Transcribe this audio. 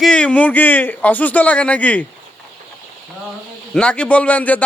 কি মুরগি অসুস্থ লাগে নাকি? নাকি বলবেন যে?